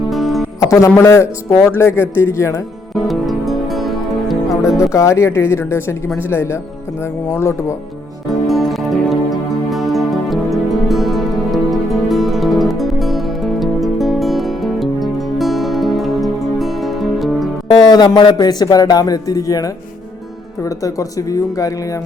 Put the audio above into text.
അപ്പോൾ നമ്മൾ സ്പോട്ടിലേക്ക് എത്തിയിരിക്കുകയാണ്. അവിടെ എന്തോ കാര്യമായിട്ട് എഴുതിയിട്ടുണ്ട്, പക്ഷെ എനിക്ക് മനസ്സിലായില്ല. അപ്പം നമുക്ക് മുകളിലോട്ട് പോകാം. അപ്പോൾ നമ്മൾ പേച്ചിപ്പാറ ഡാമിൽ എത്തിയിരിക്കുകയാണ്. ഇവിടുത്തെ കുറച്ച് വ്യൂവും കാര്യങ്ങളും ഞാൻ